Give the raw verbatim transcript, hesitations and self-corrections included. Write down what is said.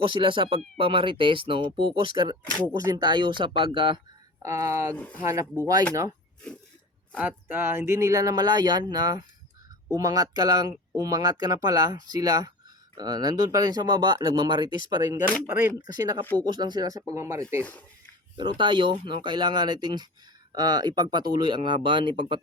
Sila sa pagpamarites, no? Focus ka, focus din tayo sa pag ah, ah, hanap buhay, no? At ah, hindi nila namalayan na umangat ka lang, umangat ka na pala, sila ah, nandun pa rin sa baba, nagmamarites pa rin, ganun pa rin kasi nakapokus lang sila sa pagmamarites. Pero tayo, no, kailangan nating ah, ipagpatuloy ang laban, ipagpatuloy.